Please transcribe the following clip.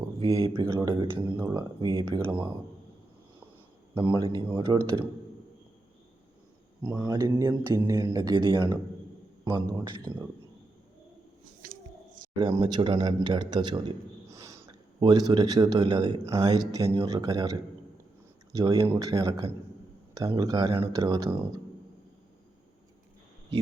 VIPകളുടെ വീട്ടിൽ നിന്നുള്ള VIPകളുമാവാം. നമ്മളിനി ഓരോരുത്തരും മാലിന്യം തിന്നേണ്ട ഗതിയാണ് വന്നുകൊണ്ടിരിക്കുന്നത്. ഇവിടെ അമ്മച്ചിയോടാണ് എന്റെ അടുത്ത ചോദ്യം. ഒരു സുരക്ഷിതത്വം ഇല്ലാതെ 1500 രൂപ കരാറിൽ ജോയിയും കൂട്ടരെ ഇറക്കാൻ താങ്കൾക്ക് ആരാണ് ഉത്തരവാദിത്വം തന്നത്?